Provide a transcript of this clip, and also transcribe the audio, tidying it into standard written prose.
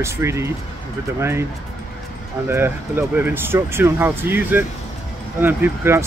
3D with a domain and a little bit of instruction on how to use it, and then people can